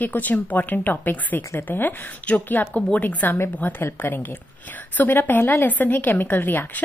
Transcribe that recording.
के कुछ important topics देख लेते हैं जो कि आपको बोर्ड एग्जाम में बहुत हेल्प करेंगे। सो मेरा पहला लेसन है केमिकल रिएक्शन।